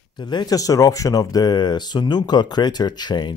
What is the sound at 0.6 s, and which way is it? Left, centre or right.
Speech, left.